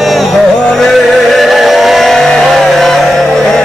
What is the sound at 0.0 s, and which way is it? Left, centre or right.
Music, centre.